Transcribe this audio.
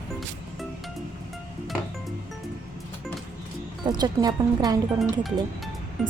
तर चटणी आपण ग्राइंड करून घेतली.